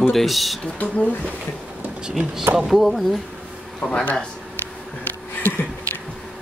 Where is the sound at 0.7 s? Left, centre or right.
Left.